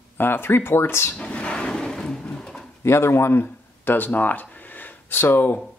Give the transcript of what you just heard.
Three ports, the other one does not. So